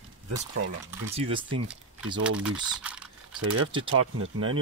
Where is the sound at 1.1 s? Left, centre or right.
Centre.